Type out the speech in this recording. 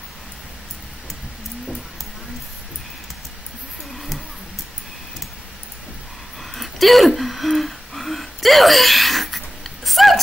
Dude! Dude! So